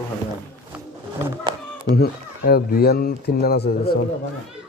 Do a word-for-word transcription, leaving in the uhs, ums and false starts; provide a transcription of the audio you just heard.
হুম, দুইয়ান তিনখান আছে।